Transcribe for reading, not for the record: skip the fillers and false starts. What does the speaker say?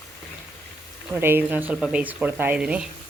ವಡೆ ಇದನ್ನು ಸ್ವಲ್ಪ ಬೇಯಿಸ್ಕೊಳ್ತಾ ಇದ್ದೀನಿ.